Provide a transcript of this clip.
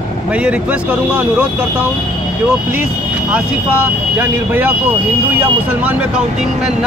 मैं ये रिक्वेस्ट करूँगा, अनुरोध करता हूँ कि वो प्लीज़ आसिफा या निर्भया को हिंदू या मुसलमान में काउंटिंग में न।